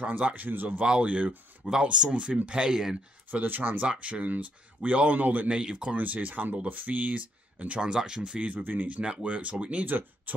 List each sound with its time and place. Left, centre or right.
0.0 s speech: right
0.3 s speech: right
1.0 s speech: right
1.6 s speech: right
3.3 s speech: right
4.0 s speech: right
5.5 s speech: right
5.9 s speech: right
7.8 s speech: centre
8.4 s speech: right
9.8 s speech: right